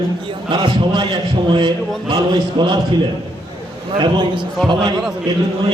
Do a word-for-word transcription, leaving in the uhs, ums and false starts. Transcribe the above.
তারা সবাই এক সময়ে ভালো স্কলার ছিলেন এবং সবাই এজন্যই।